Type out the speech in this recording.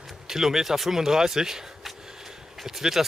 Kilometer 35. Jetzt wird das